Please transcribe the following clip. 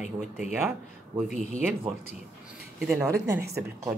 هو التيار و V هي الفولتية. إذا لو ردنا نحسب القوة.